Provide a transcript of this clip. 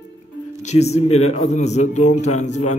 Çizdiğim yere adınızı, doğum tarihinizi ve